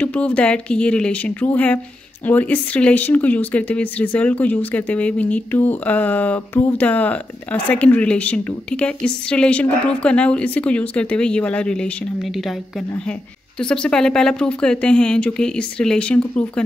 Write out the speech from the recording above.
To prove that कि ये relation true है और इस रिलेशन को यूज़ करते हुए, इस रिजल्ट को यूज़ करते हुए we need to prove the second relation too. ठीक है, इस रिलेशन को प्रूव करना है और इसी को यूज़ करते हुए ये वाला रिलेशन हमने डिराइव करना है। तो सबसे पहले पहला प्रूव करते हैं जो कि इस रिलेशन को प्रूव करना।